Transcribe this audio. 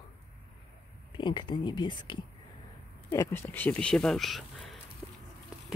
Piękny niebieski. Jakoś tak się wysiewa już.